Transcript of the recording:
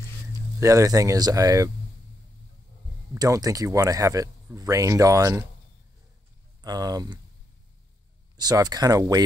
The other thing is I don't think you want to have it rained on. So I've kind of